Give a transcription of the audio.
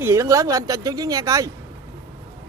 Gì lớn lớn lên cho chú Chí nghe coi.